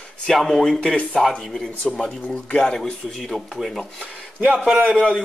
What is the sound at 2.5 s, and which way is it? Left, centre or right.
Speech, centre.